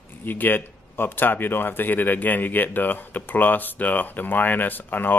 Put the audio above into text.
You get up top, you don't have to hit it again. You get the plus, the minus, and all.